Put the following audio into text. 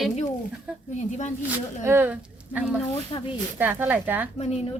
เห็นอยู่หนูเห็นที่บ้านพี่เยอะเลย เออ มณีนุชค่ะพี่ จ้ะเท่าไหร่จ๊ะ มณีนุช